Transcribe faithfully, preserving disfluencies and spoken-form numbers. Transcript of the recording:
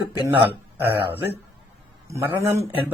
பின்னால், அதாவது மரணம் என்பது.